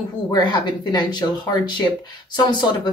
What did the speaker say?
Who were having financial hardship, some sort of a